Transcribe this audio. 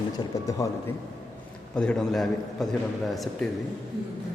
చాలా పెద్ద హాల్ ఇది. 1750, 1700 ఎస్ఎఫ్టీ ఇది.